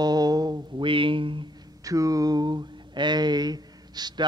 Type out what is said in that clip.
Going to a